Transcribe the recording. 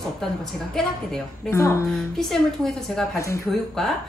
수 없다는 걸 제가 깨닫게 돼요. 그래서 PCM을 통해서 제가 받은 교육과